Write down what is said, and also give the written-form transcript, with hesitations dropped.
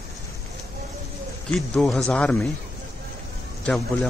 कि 2000 में जब बोले।